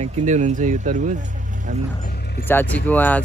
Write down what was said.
किन्दै हुनुहुन्छ यो तरबुज। हामी चाचीको उहाँ।